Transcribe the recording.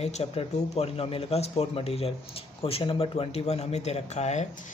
Chapter 2 polynomial का support material. Question number 21 हमें दे रखा है।